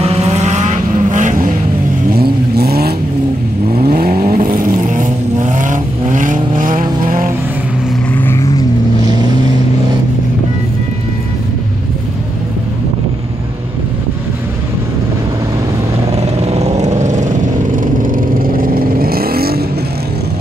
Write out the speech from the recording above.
(no speech)